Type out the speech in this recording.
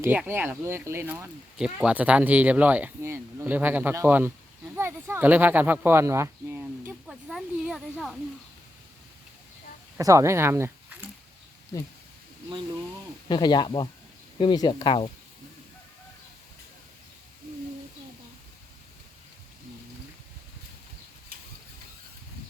เรียกแล้วเลยก็เลยนอน เก็บกวาดสถานที่เรียบร้อย แม่น ก็เลยพากันพักผ่อน ก็เลยพากันพักผ่อนวะ แม่น เก็บกวาดสถานที่เรียกแต่เช้านี่ กระสอบยังทำเนี่ย ไม่รู้ คือขยะบ่คือมีเสือกข่าว มีใช่ปะ